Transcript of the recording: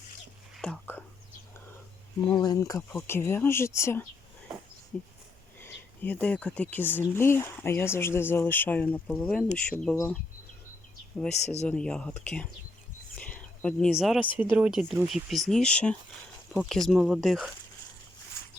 Так, малинка поки в'яжеться. Є деяка такі землі, а я завжди залишаю наполовину, щоб було весь сезон ягодки. Одні зараз відродять, другі пізніше, поки з молодих.